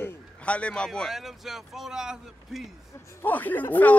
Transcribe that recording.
Holla at my boy. Man, them just $4 a piece. Fuck you.